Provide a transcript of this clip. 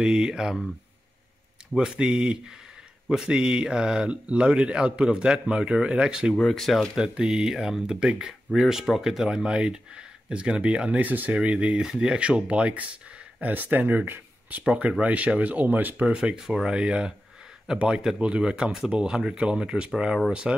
The loaded output of that motor, it actually works out that the big rear sprocket that I made is going to be unnecessary. The actual bike's standard sprocket ratio is almost perfect for a bike that will do a comfortable 100 kilometers per hour or so.